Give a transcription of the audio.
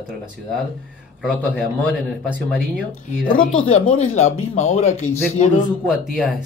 De la Ciudad, Rotos de Amor en el Espacio Mariño. Y Rotos de Amor es la misma obra que hicieron. De Curuzucuatía.